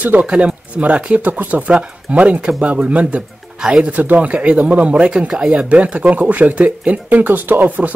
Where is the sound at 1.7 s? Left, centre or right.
Right.